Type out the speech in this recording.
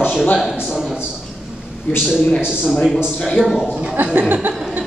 Your legs unless you're sitting next to somebody who wants to cut your balls off.